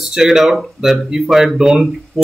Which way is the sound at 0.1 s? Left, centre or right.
Centre.